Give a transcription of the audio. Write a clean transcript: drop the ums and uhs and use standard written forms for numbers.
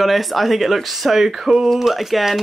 Honest, I think it looks so cool. Again,